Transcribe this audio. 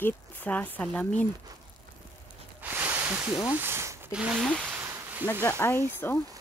Sa salamin. Kasi oh, tingnan mo. Naga-ice oh.